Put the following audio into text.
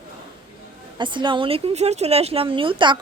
আসসালামু আলাইকুম স্যার, চলে আসলাম নিউ।